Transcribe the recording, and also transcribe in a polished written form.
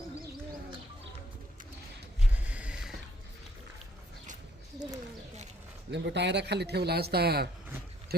लिंबू टायरा खाली ठेवला असता.